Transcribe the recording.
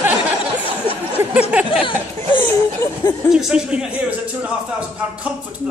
What you're essentially looking at here is a £2,500 comfort.